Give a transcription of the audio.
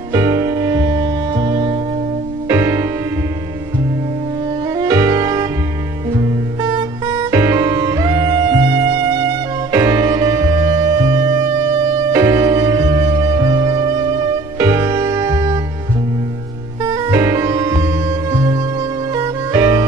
(no speech)